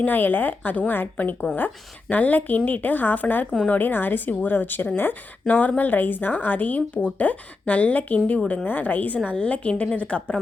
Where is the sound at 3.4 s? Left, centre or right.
Centre.